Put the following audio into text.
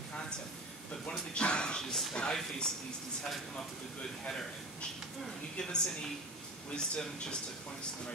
Content. But one of the challenges that I face, at least, is how to come up with a good header image. Can you give us any wisdom just to point us in the right